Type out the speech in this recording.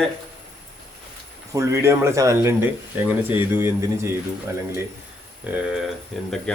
Full video നമ്മളെ ചാനലുണ്ട്. എങ്ങനെ ചെയ്തു, എന്തിന് ചെയ്തു, അല്ലെങ്കിൽ എന്തൊക്കെയാണ്.